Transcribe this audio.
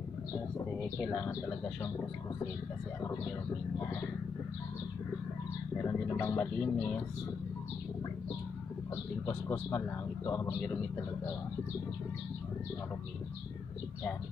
Kasi kailangan talaga siyang kuskusin kasi ang rumi-rumi niya. Meron din namang malinis. Konting kuskus na lang. Ito ang rumi-rumi talaga. Ang rumi. Yan.